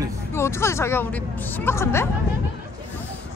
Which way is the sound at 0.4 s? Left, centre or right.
Centre.